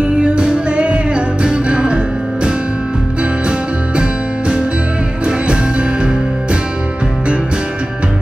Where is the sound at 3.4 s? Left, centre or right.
Centre.